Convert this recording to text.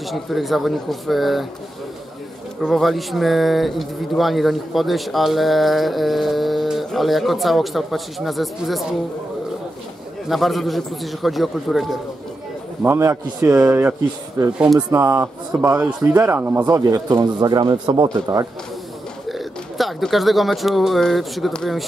Niektórych zawodników próbowaliśmy indywidualnie do nich podejść, ale jako całokształt patrzyliśmy na zespół. Zespół na bardzo duży plus, jeżeli chodzi o kulturę gry. Mamy jakiś pomysł na chyba już lidera na Mazovię, którą zagramy w sobotę, tak? Tak, do każdego meczu przygotowujemy się.